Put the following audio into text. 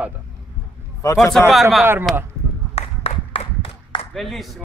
Forza Forza Parma! Parma! Bellissimo.